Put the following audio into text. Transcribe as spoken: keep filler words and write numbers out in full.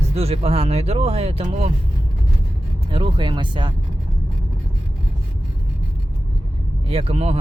З дуже поганою дорогою, тому рухаємося якомога.